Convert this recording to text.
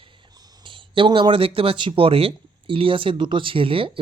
এবং আমরা দেখতে পাচ্ছি পরে ইলিয়াসের দুটো ছেলে।